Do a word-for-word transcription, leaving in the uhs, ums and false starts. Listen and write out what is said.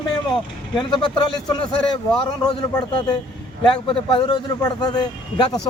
మేము వినతి పత్రాలు ఇస్తున్నా సరే వారం రోజులు పడుతుంది, లేకపోతే పది రోజులు పడుతుంది. గత.